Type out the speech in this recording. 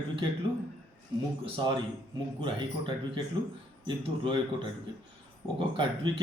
అడ్వకేట్లు, ముగ్గురు హైకోర్టు అడ్వకేట్లు, ఇద్దరు lower court advocate. ఒక్కొక్క అడ్వకేట్.